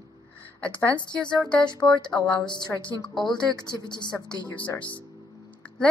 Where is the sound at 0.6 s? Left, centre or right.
Centre.